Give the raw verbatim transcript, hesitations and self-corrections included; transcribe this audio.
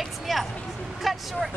Wakes me up. Cut short.